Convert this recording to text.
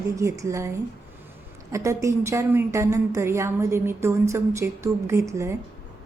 घेतलं आहे. आता 3-4 मिनिटांनंतर यामध्ये मी 2 चमचे तूप घेतलं आहे.